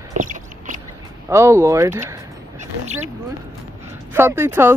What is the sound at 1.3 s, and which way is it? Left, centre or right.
Speech, centre.